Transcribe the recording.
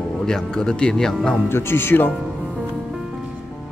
2格的电量。那我们就继续喽。